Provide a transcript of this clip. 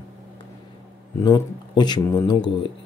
Но очень много.